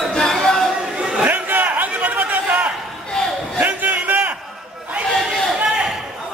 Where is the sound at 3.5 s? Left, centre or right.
Right.